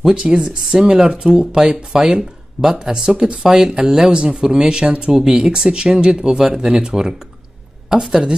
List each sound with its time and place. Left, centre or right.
0.0 s speech: centre